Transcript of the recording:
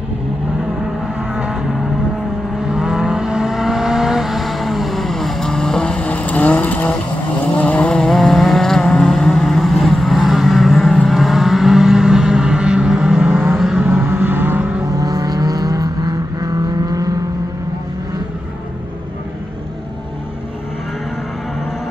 (no speech)